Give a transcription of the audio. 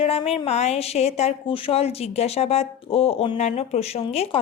রামের মা এসে তার কুশল জিজ্ঞাসাবাদ ও অন্যান্য প্রসঙ্গে।